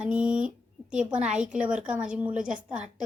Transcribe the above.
आणि ते पण ऐकलं बरं का. माझी मुलं जास्त हट्ट.